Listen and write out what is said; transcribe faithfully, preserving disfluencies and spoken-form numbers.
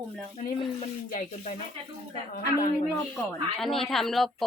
อันนี้มันมันใหญ่เกินไปเนาะ อันนี้รอบก่อน อันนี้ทำรอบ